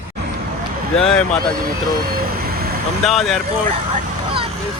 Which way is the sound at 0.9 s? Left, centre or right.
Centre.